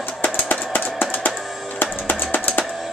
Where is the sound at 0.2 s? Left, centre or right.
Left.